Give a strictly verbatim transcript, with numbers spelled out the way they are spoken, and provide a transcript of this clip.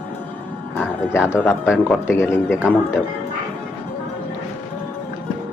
আর যে আদর আপ্যায়ন করতে গেলেই যে কামড় দেও।